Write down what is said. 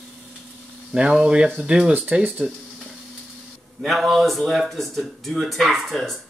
Now all we have to do is taste it. Now all is left is to do a taste test.